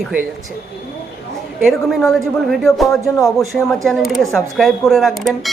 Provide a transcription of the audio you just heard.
হয়ে যাচ্ছে। এরকমই নলেজেবল ভিডিও পাওয়ার জন্য অবশ্যই আমার চ্যানেলটিকে সাবস্ক্রাইব করে রাখবেন।